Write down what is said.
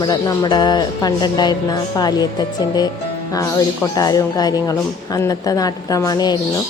നമ്മുടെ പണ്ടുണ്ടായിരുന്ന പാലിയത്തച്ഛന്റെ ആ ഒരു കൊട്ടാരവും കാര്യങ്ങളും അന്നത്തെ നാട്ടുപ്രമാണിയായിരുന്നു.